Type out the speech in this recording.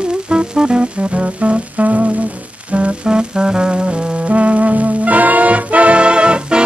(no speech)